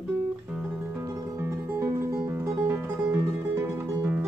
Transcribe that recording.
(no speech)